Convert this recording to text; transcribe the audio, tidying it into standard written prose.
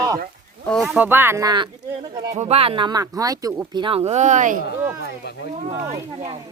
โอ้ พ่อบ้านนะ พ่อบ้านนะมักหอยจูบพี่น้องเอ้ย